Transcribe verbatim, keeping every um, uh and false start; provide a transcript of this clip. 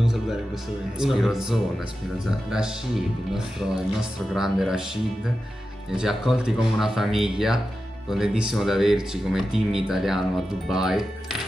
Salutare in questo momento? Spirozona, Spirozona, Rashid, il nostro, il nostro grande Rashid, che ci ha accolti come una famiglia, contentissimo di averci come team italiano a Dubai.